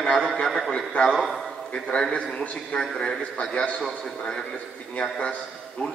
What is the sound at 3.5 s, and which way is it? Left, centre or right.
A man's voice, left.